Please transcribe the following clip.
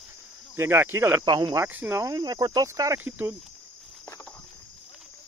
Pegar aqui, galera, pra arrumar, que senão vai cortar os caras aqui tudo.